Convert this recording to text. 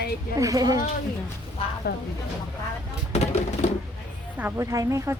สาวผู้ไทยไม่เข้า